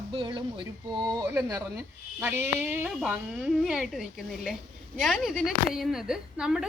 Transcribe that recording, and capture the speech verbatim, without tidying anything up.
കളും ഒരുപോലെ നിറഞ്ഞ് നല്ല ഭംഗിയായിട്ട് നിൽക്കുന്നില്ലേ? ഞാൻ ഇതിനെ ചെയ്യുന്നത് നമ്മുടെ.